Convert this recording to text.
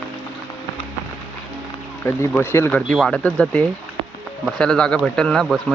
कधी बसेल, गर्दी वाढतच जाते. बसायला जागा भेटेल ना बसमध्ये.